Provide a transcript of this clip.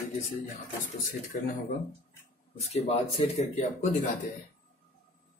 तरीके से यहाँ पे इसको सेट करना होगा। उसके बाद सेट करके आपको दिखाते हैं।